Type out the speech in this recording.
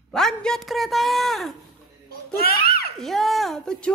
Lanjut kereta. Ya, 7.